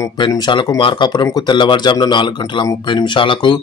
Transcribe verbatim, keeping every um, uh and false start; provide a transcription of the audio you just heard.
ముప్పై నిమిషాలకు, మార్కాపురంకు తెల్లవారుజామున నాలుగు గంటల ముప్పై నిమిషాలకు.